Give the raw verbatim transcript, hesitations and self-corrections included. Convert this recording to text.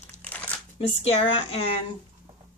Mascara and